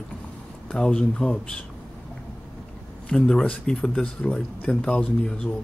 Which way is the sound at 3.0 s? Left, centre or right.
Centre.